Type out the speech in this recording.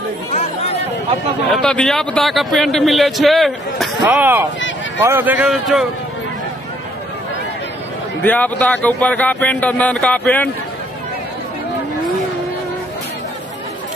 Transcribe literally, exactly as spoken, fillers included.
एतऽ धिया पुता के पेंट मिलै छै। हाँ और देखे छौ धिया पुता के ऊपर का पेंट, अंदर का पेंट।